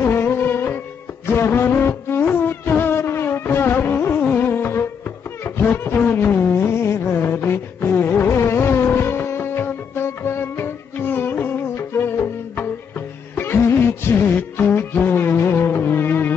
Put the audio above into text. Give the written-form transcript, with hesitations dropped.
ಜವನು ದೂತರು ಬರು ಹೊತ್ತು ನೀನರಿ ಅಂತಗನ ದೂತರಿಗೆ ಕಿಂಚಿತು.